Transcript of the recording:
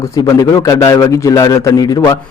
ಸಿಬ್ಬಂದಿಗಳು ಕಡ್ಡಾಯವಾಗಿ ಜಿಲ್ಲಾಡಳಿತ ನೀಡಿರುವ.